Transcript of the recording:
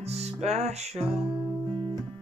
Special.